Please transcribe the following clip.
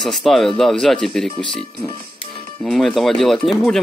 Составит, да, взять и перекусить. Ну, но мы этого делать не будем.